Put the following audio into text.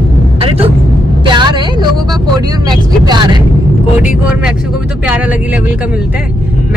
अरे तो प्यार है लोगों का, कोडी और मैक्स भी प्यार है। कोडी को और मैक्स को भी तो प्यार अलग ही लेवल का मिलता है।